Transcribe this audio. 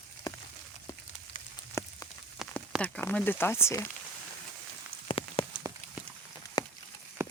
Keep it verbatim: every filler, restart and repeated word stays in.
Така медитація.